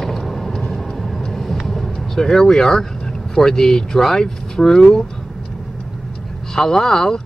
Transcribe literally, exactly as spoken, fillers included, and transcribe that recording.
So here we are for the drive-through halal.